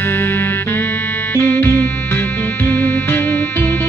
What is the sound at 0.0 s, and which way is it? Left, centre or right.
Music, left.